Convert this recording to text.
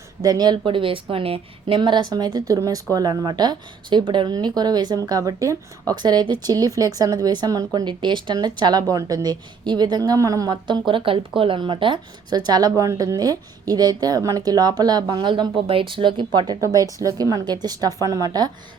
ధనియాల పొడి వేసుకొని నిమ్మరసం అయితే తురిమేసుకోవాలన్నమాట. సో ఇప్పుడు అన్నీ కూడా వేసాం కాబట్టి ఒకసారి అయితే చిల్లీ ఫ్లేక్స్ అన్నది వేసామనుకోండి, టేస్ట్ అనేది చాలా బాగుంటుంది. ఈ విధంగా మనం మొత్తం కూడా కలుపుకోవాలన్నమాట. సో చాలా బాగుంటుంది. ఇదైతే మనకి లోపల బంగాళదుంప బైట్స్లోకి, పొటాటో బైట్స్లోకి మనకైతే స్టఫ్ అనమాట.